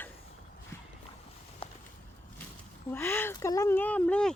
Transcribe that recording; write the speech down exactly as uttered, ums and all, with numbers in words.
ว้าวกำลังงามเลย